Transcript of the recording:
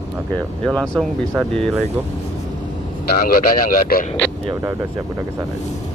Oke, yuk langsung bisa di Lego. Nah, anggotanya nggak ada. Ya udah siap, udah ke sana.